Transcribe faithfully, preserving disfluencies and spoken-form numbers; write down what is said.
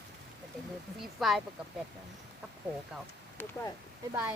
ก็ได้เล่น Free Fire ปกกับแปดนั้นกับโผเก่า แล้วก็ บ๊ายบาย.